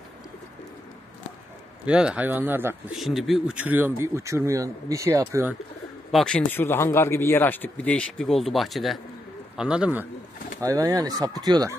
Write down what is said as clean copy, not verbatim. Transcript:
Birader hayvanlar da haklı. Şimdi bir uçuruyorsun, bir uçurmuyorsun, bir şey yapıyorsun. Bak şimdi şurada hangar gibi yer açtık. Bir değişiklik oldu bahçede. Anladın mı? Hayvan yani sapıtıyorlar.